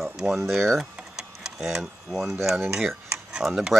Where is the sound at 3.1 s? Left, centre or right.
Centre.